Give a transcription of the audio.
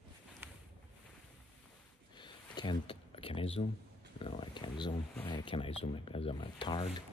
Can I zoom? No, I can't zoom. Why can't I zoom? Because I'm a tard.